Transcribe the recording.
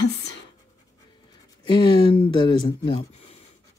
And that isn't, no.